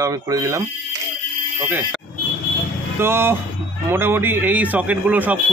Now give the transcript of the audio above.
আমি খুলে দিলাম। ওকে, তো মোটামুটি এই সকেটগুলো সব।